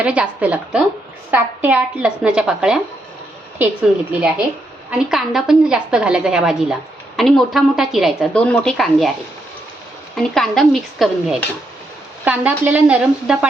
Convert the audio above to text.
जरा जास्त लागतं. 7 ते 8 लसणाच्या पाकळ्या ठेचून घेतलेल्या आहेत आणि कांदा पण जास्त घालायचा ह्या भाजीला आणि मोठा मोठा चिरायचा. 2 मोठे कांदे आहेत आणि कांदा मिक्स करून घ्यायचा. कांदा आपल्याला नरमसुद्धा.